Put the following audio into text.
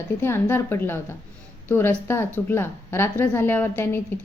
तिथे अंधार पडला होता. तो रस्ता चुकला. रात्र झाल्यावर त्याने तिथे.